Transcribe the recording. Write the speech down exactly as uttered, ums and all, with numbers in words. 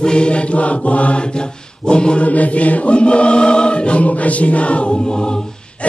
Twakwata umulume fye umo nomukashi na umo.